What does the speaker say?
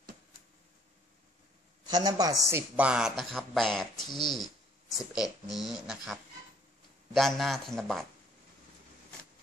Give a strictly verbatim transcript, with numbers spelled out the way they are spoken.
ธนบัตรสิบบาทนะครับแบบที่สิบเอ็ดนี้นะครับ ด้านหน้าธนบัตร